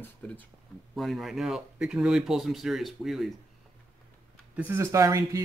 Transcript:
That it's running right now, it can really pull some serious wheelies. This is a Styrene